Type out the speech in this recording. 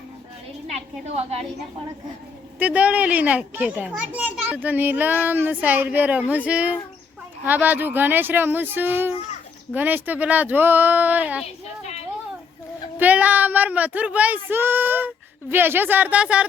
દળેલી નાખે તો વગાડીને પડે. તે દળેલી નાખીએ તાર. તો નીલમ ને સાહિલ બે રમું છું. આ બાજુ ગણેશ રમું છું. ગણેશ તો પેલા જોય, પેલા અમાર મથુરભાઈ શું ભેંસો સારતા સારતા.